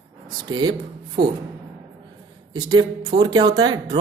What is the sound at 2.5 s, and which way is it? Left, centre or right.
Speech, centre.